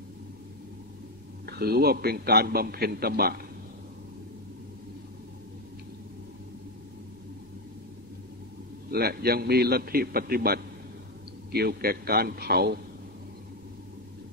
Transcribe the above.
ถือว่าเป็นการบำเพ็ญตบะ และยังมีลัทธิปฏิบัติ เกี่ยวแก่การเผา